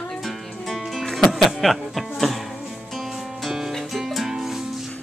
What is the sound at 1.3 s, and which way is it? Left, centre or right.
Speech, centre.